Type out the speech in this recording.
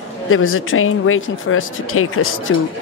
There was a train waiting for us to take us to